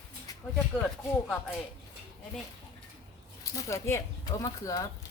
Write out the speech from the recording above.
เขาจะเกิดคู่กับไอ้นี่ มะเขือเทศเออมะเขือ